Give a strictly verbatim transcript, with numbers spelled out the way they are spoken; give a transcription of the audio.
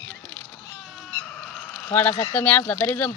थोडासा कमी असला तरी जम.